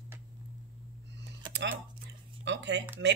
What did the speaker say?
Oh, okay. Maybe.